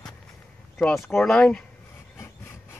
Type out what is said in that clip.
Draw a score line.